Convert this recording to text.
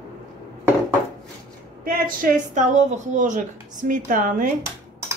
5-6 столовых ложек сметаны.